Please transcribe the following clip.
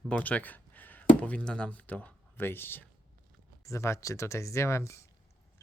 Boczek. Powinno nam to wyjść. Zobaczcie, tutaj zdjąłem.